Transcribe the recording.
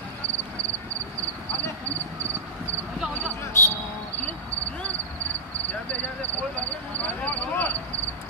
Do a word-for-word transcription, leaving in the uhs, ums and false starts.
Yerde yerde.